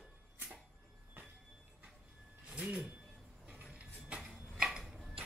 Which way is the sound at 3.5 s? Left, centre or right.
Right.